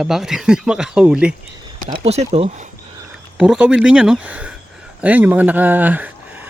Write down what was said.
Bakit hindi makahuli? Tapos ito, puro kawil din yan, no? Ayan, yung mga naka